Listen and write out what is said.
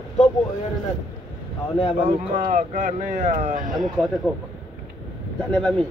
Tobo yere na. Aone aba mi ko. Ma gane ya. Ami kote koko. Jane ba mi.